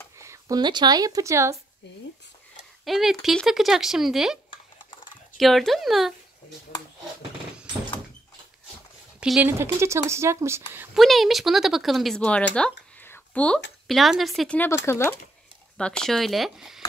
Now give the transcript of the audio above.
Bununla çay yapacağız. Evet. Evet, pil takacak şimdi. Gördün mü? Pillerini takınca çalışacakmış. Bu neymiş? Buna da bakalım biz bu arada. Bu blender setine bakalım. Bak şöyle.